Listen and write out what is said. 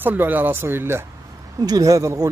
صلوا على رسول الله. نجو لهذا الغول.